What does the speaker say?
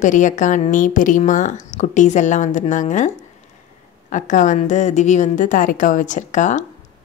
பெரியக்கா, அண்ணி, பெரியம்மா, குட்டீஸ் எல்லாம் வந்திருந்தாங்க. அக்கா வந்து திவி வந்து தாரிக்காவை வச்சுருக்கா.